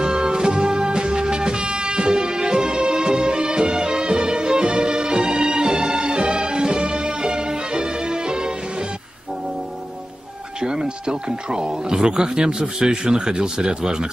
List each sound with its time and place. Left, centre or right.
0.0 s music: right
10.6 s speech: right